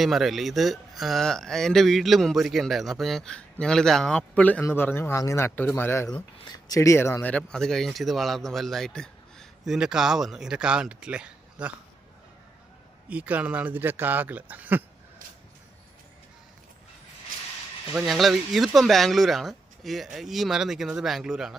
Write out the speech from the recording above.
ഈ മരമില്ലേ, ഇത് എന്റെ വീട്ടിൽ മുമ്പൊരിക്കൽ ഉണ്ടായിരുന്നു. അപ്പോൾ ഞങ്ങളിത് ആപ്പിൾ എന്ന് പറഞ്ഞ് വാങ്ങി നട്ടൊരു മരമായിരുന്നു, ചെടിയായിരുന്നു അന്നേരം. അത് കഴിഞ്ഞിട്ട് ഇത് വളർന്ന് വലുതായിട്ട് ഇതിന്റെ കാ വന്നു. ഇതിന്റെ കാ കണ്ടിട്ടില്ലേ, ഇതാ ഈ കാണുന്നതാണ് ഇതിന്റെ കാകൾ. അപ്പം ഞങ്ങൾ ഇതിപ്പം ബാംഗ്ലൂരാണ്, ഈ മരം നിൽക്കുന്നത് ബാംഗ്ലൂരാണ്.